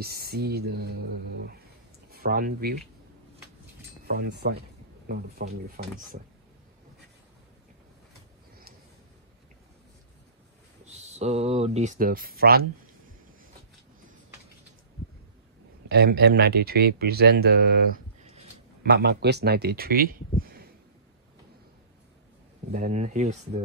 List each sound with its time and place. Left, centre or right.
0.0 s speech: right
4.1 s speech: right
10.9 s speech: right
15.9 s speech: right
22.7 s speech: right